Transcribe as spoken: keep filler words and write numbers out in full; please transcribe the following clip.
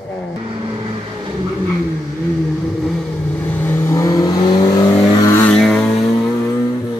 (no speech)